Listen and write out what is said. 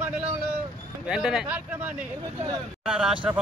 వెంటనే రాష్ట్ర.